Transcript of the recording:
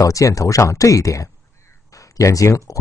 到箭头上这一点，眼睛会。